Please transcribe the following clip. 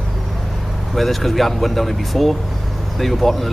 Whether it's because we hadn't won down here before, they were bottom of the